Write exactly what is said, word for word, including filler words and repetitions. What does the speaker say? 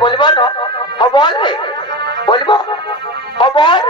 বলবো না? বল রে, বলবো বল।